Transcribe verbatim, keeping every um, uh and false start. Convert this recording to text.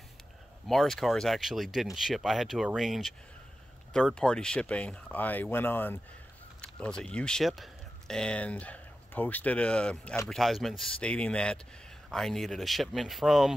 Mars Cars actually didn't ship. I had to arrange third-party shipping. I went on, what was it, UShip, and posted a advertisement stating that I needed a shipment from.